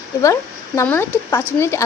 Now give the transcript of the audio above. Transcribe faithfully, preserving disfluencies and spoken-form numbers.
এবার নামানোর ঠিক পাঁচ মিনিট।